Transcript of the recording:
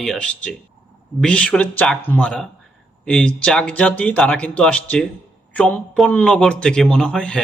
আসছে, বিশেষ করে চাকমারা। এই চাক জাতি তারা কিন্তু আসছে চম্পকনগর থেকে মনে হয়। হ্যাঁ,